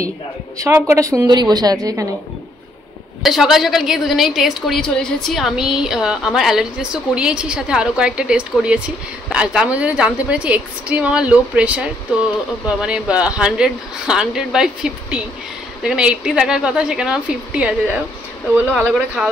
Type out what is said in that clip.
সব কটা সুন্দরী বসে আছে এখানে। সকাল সকাল গিয়ে দুজনেই টেস্ট করিয়ে চলে এসেছি। আমি আমার অ্যালার্জি টেস্ট তো করিয়েছি, সাথে আরও কয়েকটা টেস্ট করিয়েছি। আর তার মধ্যে জানতে পেরেছি এক্সট্রিম আমার লো প্রেশার, তো মানে 100/50, যেখানে 80 থাকার কথা সেখানে আমার 50 আছে। যাই হোক, তো বললো ভালো করে খাওয়া।